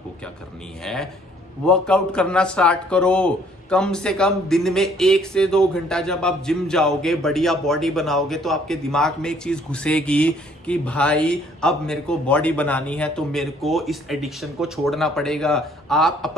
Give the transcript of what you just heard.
को क्या करनी है, वर्कआउट करना स्टार्ट करो। कम से कम दिन में 1 से 2 घंटा जब आप जिम जाओगे, बढ़िया बॉडी बनाओगे, तो आपके दिमाग में एक चीज घुसेगी कि भाई अब मेरे को बॉडी बनानी है तो मेरे को इस एडिक्शन को छोड़ना पड़ेगा। आप।